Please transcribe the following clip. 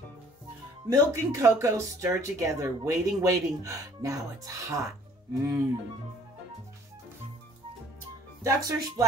Milk and cocoa stir together, waiting, waiting. Now it's hot. Mmm. Ducks are